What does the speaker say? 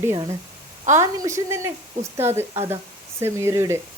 ആ നിമിഷം തന്നെ ഉസ്താദ് അതാ സമീറയുടെ